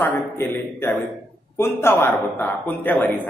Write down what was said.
स्वागत केले. त्यावेळी कोणता वार होता, कोणत्या वारी?